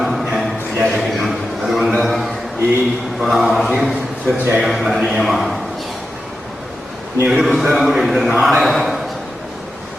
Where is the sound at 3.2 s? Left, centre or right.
Centre.